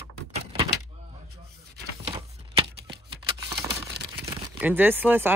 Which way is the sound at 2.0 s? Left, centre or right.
Centre.